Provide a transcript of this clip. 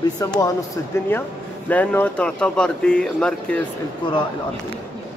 بيسموها نص الدنيا لأنه تعتبر دي مركز الكرة الأرضية.